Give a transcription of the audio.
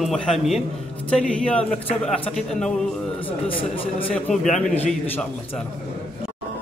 محامين. بالتالي هي مكتب أعتقد أنه سيقوم بعمل جيد إن شاء الله تعالى.